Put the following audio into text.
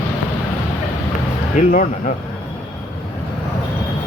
ಇಲ್ಲಿ ನೋಡಿ ನಾನು.